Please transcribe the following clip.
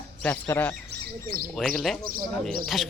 প্যাঁচ করা হয়ে গেলে আমি ঠাস।